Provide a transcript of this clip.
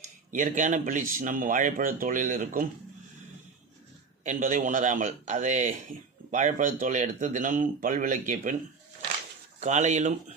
இயற்கையான ப்ளீச் நம்ம வாழைப்பழத்தோலில் இருக்கும் என்பதை உணராமல் அதை வாழைப்பழத்தோலை எடுத்து தினம் பல் விளக்கிய பின் காலையிலும்.